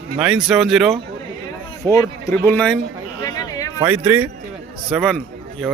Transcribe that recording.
970499953 7.